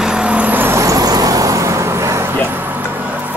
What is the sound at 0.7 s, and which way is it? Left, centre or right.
Vehicle, right.